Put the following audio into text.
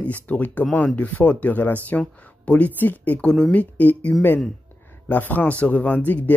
Historiquement de fortes relations politiques, économiques et humaines. La France revendique des